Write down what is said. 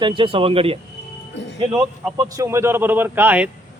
त्यांचे सवंगडी आहेत. हे लोक अपक्ष उमेदवाराबरोबर का आहेत?